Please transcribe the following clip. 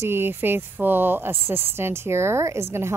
The faithful assistant here is going to help.